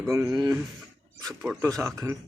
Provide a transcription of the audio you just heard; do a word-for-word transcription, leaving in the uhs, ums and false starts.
Kung suporto sa akin.